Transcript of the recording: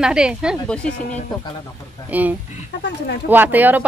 Na de, bosi sini ko. Watwi oro.